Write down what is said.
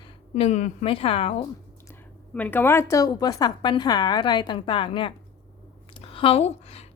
หนึ่งไม้เท้า เหมือนกับว่าเจออุปสรรคปัญหาอะไรต่างๆ เนี่ย เขา